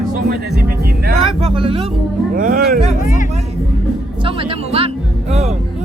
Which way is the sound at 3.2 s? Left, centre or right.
Centre.